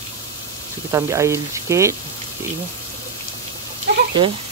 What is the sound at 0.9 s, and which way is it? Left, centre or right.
Speech, centre.